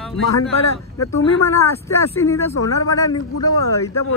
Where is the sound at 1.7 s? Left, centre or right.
Centre.